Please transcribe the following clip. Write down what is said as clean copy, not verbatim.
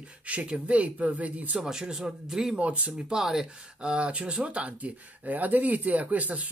Shake and Vape, vedi, insomma ce ne sono, Dreamods mi pare, ce ne sono tanti. Aderite a questa.